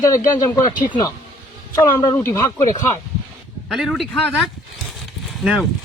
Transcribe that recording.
গ্যাঞ্জাম করা ঠিক না, চলো আমরা রুটি ভাগ করে খাই। তাহলে রুটি খাওয়া যাক, নাও।